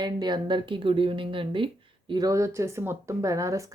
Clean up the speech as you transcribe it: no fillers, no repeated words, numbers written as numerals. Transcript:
అండి అందరికీ good evening అండి. ఈరోజు వచ్చేసి మొత్తం బెనారస్.